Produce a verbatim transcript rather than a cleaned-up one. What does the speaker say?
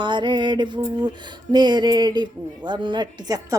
మారేడి పువ్వు నేరేడి పువ్వు అన్నట్టు చెత్త.